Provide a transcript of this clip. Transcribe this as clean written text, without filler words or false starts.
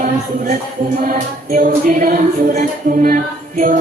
Surat Kumar, Yogi Ram Surat Kumar.